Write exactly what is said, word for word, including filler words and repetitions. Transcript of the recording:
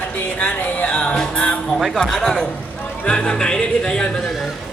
ดีนะในเอ่อนามของ ไว้ก่อนก็ได้ มาจากไหนเนี่ยพี่สายันมาจากไหน